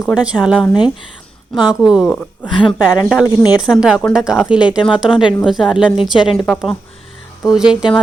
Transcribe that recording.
కూడా చాలా ఉన్నాయి. మాకు పేరెంటాలకి నీరసం రాకుండా కాఫీలు అయితే మాత్రం 2-3 సార్లు అందించారండి పాపం. పూజ అయితే.